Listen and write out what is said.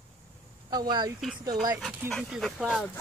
Oh wow, you can see the light diffusing through the clouds.